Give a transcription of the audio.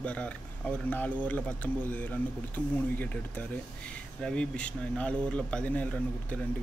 பரார் அவர் 4 ஓவரில் 19 ரன்னு கொடுத்து 3 விக்கெட் எடுத்தார். ரவி பிஷ்னோய் 4 ஓவரில் 17 ரன்னு கொடுத்து 2.